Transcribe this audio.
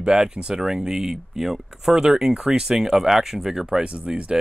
Bad considering the, you know, further increasing of action figure prices these days.